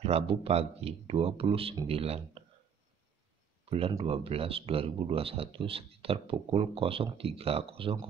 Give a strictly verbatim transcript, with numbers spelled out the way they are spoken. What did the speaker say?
Rabu pagi dua puluh sembilan bulan dua belas dua ribu dua puluh satu sekitar pukul nol tiga.